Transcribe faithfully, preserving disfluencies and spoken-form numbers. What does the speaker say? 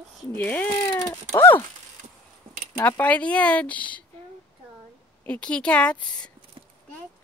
Yeah. Oh! Not by the edge. You key cats.